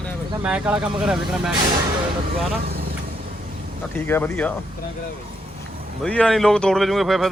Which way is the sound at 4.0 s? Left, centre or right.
Centre.